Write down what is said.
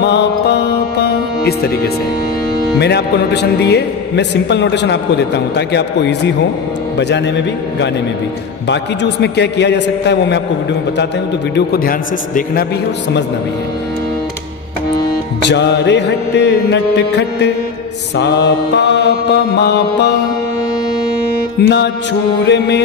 मा पा पा, इस तरीके से। मैंने आपको नोटेशन दी है, मैं सिंपल नोटेशन आपको देता हूं ताकि आपको इजी हो बजाने में भी गाने में भी। बाकी जो उसमें क्या किया जा सकता है वो मैं आपको वीडियो में बताता हूं, तो वीडियो को ध्यान से देखना भी है और समझना भी है। जा रे हट नट खट सा पा पा मा पा, ना छूरे।